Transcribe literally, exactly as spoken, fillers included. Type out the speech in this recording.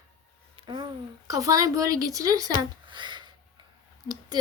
Aa. Kafana böyle getirirsen gitti.